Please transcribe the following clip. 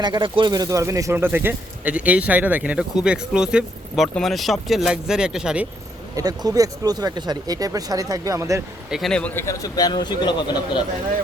কেনাকাটা করে বেরোতে পারবেন এই শোরুমটা থেকে। এই যে এই শাড়িটা দেখেন, এটা খুবই এক্সক্লুসিভ, বর্তমানে সবচেয়ে লাক্সারি একটা শাড়ি। এটা খুবই এক্সক্লুসিভ একটা শাড়ি। এই টাইপের শাড়ি থাকবে আমাদের এখানে। এবং এখানে হচ্ছে বেনারসিগুলো পাবেন আপনারা।